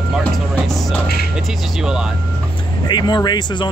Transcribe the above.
Martinsville race, so it teaches you a lot. 8 more races on.